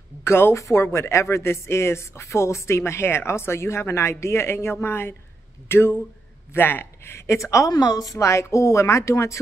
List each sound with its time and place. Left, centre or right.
0.2 s speech: left
7.7 s a woman's voice: left
8.2 s speech: left